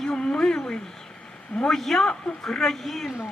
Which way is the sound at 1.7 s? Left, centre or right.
Centre.